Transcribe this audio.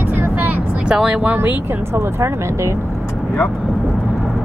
To the fence. Like, it's only 1 week until the tournament, dude. Yep.